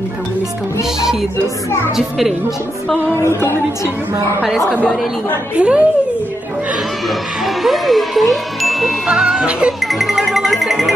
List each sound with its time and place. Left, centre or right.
2.0 s speech: centre
3.2 s music: left
4.4 s a woman's voice: centre
7.4 s ding: centre
9.8 s music: centre